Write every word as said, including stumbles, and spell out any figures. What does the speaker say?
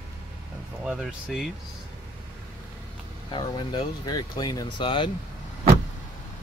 Has the leather seats, power windows, very clean inside.